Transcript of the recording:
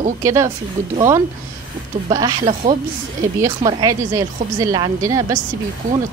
كده في الجدران، وبتبقى أحلى خبز بيخمر عادي زي الخبز اللي عندنا، بس بيكون.